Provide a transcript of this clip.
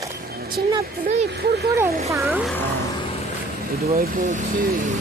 చిన్నప్పుడు, ఇప్పుడు కూడా వెళ్తాం. ఇటువైపు వచ్చి.